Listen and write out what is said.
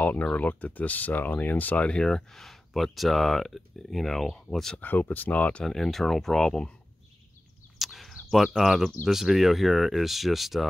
Never looked at this on the inside here, but you know, let's hope it's not an internal problem. But this video here is just